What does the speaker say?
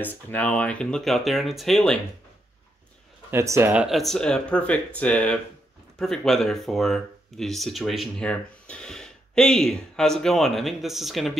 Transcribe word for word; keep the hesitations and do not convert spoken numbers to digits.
Now I can look out there and it's hailing. That's uh, that's uh, perfect, uh, perfect weather for the situation here. Hey, how's it going? I think this is gonna be.